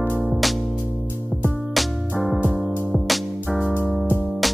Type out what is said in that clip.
(no speech)